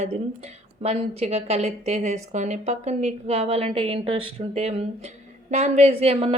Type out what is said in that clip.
అది మంచిగా కలిత్తేసేసుకొని పక్కన నీకు కావాలంటే ఇంట్రెస్ట్ ఉంటే నాన్ వెజ్ ఏమన్నా.